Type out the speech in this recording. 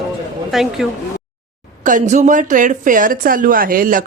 Thank you. Consumer trade fair चालू आहे.